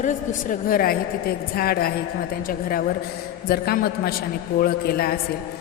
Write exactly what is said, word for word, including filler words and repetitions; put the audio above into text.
दुसरं घर आहे, तिथे एक झाड आहे किंवा त्यांच्या घरावर जर का मधमाशाने पोळं केला असेल.